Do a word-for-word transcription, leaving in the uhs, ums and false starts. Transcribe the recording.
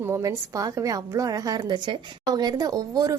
Moments பார்க்கவே அவ்வளோ அழகாக இருந்துச்சு. அவங்க இருந்த ஒவ்வொரு.